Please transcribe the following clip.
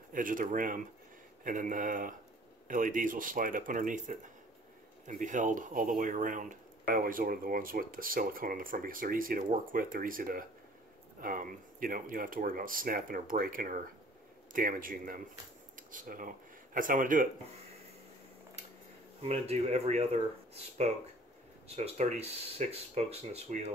edge of the rim, and then the LEDs will slide up underneath it and be held all the way around. I always order the ones with the silicone on the front because they're easy to work with. They're easy to, you don't have to worry about snapping or breaking or damaging them. So that's how I'm going to do it. I'm going to do every other spoke. So it's 36 spokes in this wheel.